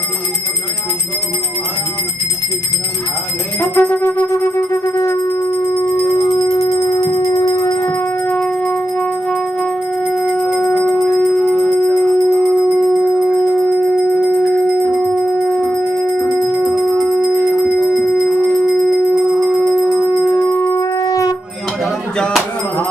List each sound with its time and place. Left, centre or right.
3.7 s music: left
4.3 s music: left
6.3 s music: left
9.3 s music: centre
15.4 s howl: centre
16.3 s music: centre
18.7 s a sound: centre
19.7 s music: centre
20.2 s music: centre
20.6 s howl: left
21.0 s shofar: left